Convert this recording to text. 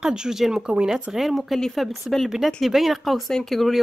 فقط جوج ديال المكونات، غير مكلفة بالنسبة للبنات اللي بين قوسين كيقولوا لي.